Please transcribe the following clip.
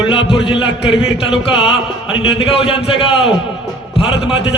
कोल्हापूर जिल्हा, करवीर तालुका आणि नंदगाव ज्यांचं गाव, भारत मातेच्या.